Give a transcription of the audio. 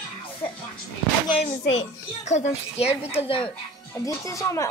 I can't even say it because I'm scared because I did this on my